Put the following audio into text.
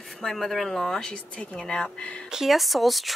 My mother-in-law, she's taking a nap. Kia Soul's.